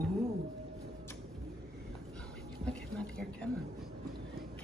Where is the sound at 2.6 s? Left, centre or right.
Centre.